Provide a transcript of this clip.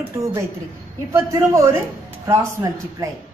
2 by 3. இப்போ திரும்ப ஒரு கிராஸ் மல்டிப்ளை.